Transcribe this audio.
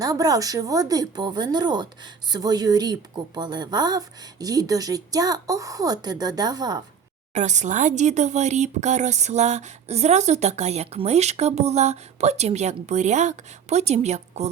Набравши води повен рот, свою ріпку поливав, їй до життя охоти додавав. Росла дідова ріпка, росла, зразу така, як мишка була, потім як буряк, потім як.